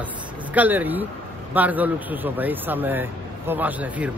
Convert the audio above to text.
Z galerii bardzo luksusowej, same poważne firmy.